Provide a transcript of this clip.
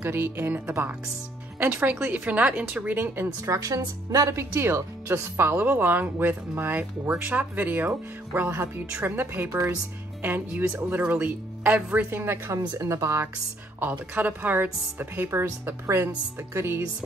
goodie in the box. And frankly, if you're not into reading instructions, not a big deal. Just follow along with my workshop video where I'll help you trim the papers and use literally everything that comes in the box, all the cut-aparts, the papers, the prints, the goodies.